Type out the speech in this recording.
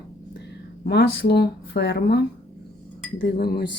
Масло ферма. Дивимось.